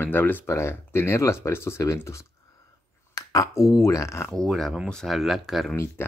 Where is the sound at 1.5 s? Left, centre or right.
Left.